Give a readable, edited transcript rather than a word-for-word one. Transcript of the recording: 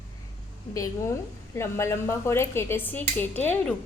বেগুন লম্বা লম্বা করে কেটেছি, কেটে।